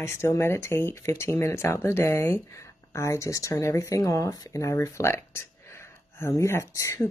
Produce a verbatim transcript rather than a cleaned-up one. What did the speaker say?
I still meditate fifteen minutes out the day. I just turn everything off and I reflect. Um, you have two.